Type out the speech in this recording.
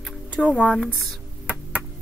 Two of Wands.